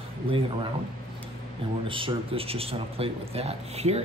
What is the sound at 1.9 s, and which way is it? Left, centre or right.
A man's voice, right.